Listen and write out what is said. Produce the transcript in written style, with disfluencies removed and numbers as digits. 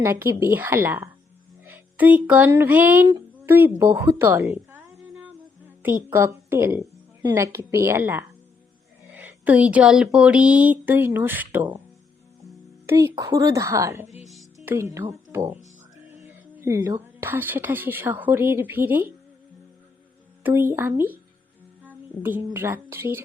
নাকি বেহালা, তুই কনভেন্ট, তুই বহুতল, তুই ককটেল নাকি পেয়ালা, তুই জলপরি, তুই নষ্ট, তুই ক্ষুরধার, তুই নব্য, লোক ঠাসে ঠাসে শহরের ভিড়ে তুই আমি দিন রাত্রির।